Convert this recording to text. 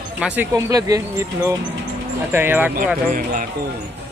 Masih komplit ya, ini belum ada yang laku atau yang laku.